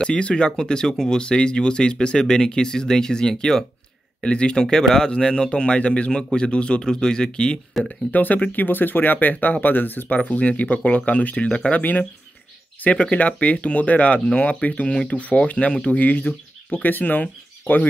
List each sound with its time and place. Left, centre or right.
0.0 s speech: left
7.8 s speech: centre
8.1 s speech: left
12.9 s speech: left